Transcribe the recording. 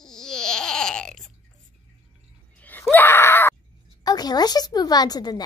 Yes. No! Okay, let's just move on to the next.